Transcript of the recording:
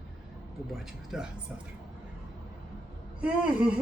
Побачив. Так, завтра.